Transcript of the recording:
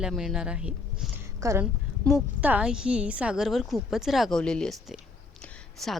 मिळणार आहे, कारण मुक्ता ही सागरवर खूपच रागवलेली असते.